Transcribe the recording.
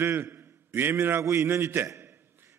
외면하고 있는 이때.